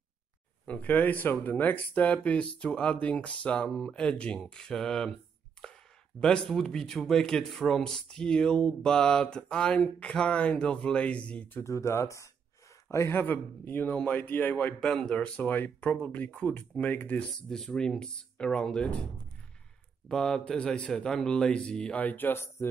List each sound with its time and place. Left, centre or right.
0.7 s a man's voice: centre
11.6 s speech: left
13.2 s a man's voice: left
14.8 s speech: centre
17.5 s speech: centre
20.1 s speech: centre
22.0 s a man's voice: left